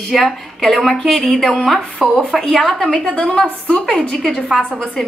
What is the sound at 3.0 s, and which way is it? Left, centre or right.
Speech, left.